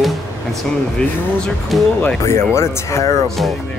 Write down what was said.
And some of the visuals are cool. Like, but yeah, what a terrible.